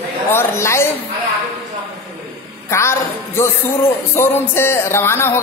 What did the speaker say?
और live car जो showroom से रवाना हो।